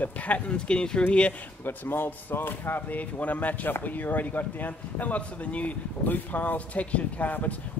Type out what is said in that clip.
The patterns getting through here. We've got some old style carpet there if you want to match up what you already got down, and lots of the new loop piles, textured carpets.